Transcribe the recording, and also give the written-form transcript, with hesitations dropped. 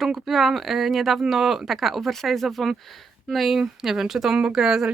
Którą kupiłam niedawno, taka oversize'ową. No i nie wiem, czy to mogę zaliczyć.